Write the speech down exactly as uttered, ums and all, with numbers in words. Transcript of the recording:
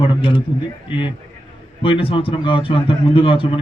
జరుగుతుంది. ఈ పోయిన సంవత్సరం కావచ్చు, అంతకు ముందు కావచ్చు, మనకి.